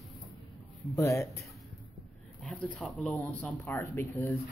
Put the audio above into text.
But I have to talk low on some parts because